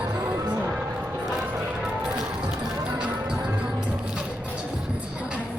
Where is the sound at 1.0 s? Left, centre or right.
Right.